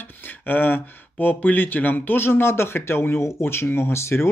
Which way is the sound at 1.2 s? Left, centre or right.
Left.